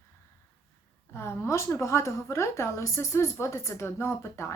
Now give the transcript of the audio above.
Можна багато говорити, але вся суть зводиться до одного питання.